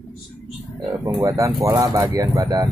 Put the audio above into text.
Pembuatan pola bagian badan.